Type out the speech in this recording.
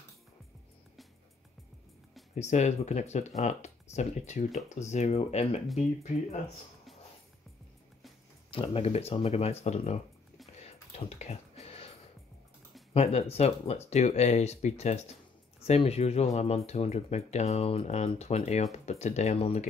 It says we're connected at 72.0 Mbps. That megabits or megabytes, I don't know. I don't care. Right then, so let's do a speed test. Same as usual, I'm on 200 meg down and 20 up, but today I'm only